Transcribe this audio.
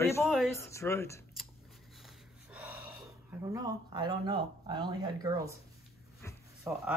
Three boys. That's right. I don't know. I don't know. I only had girls. So.